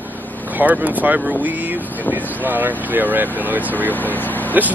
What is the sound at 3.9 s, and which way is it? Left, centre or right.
Speech, left.